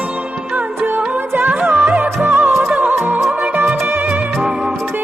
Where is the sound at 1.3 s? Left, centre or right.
Right.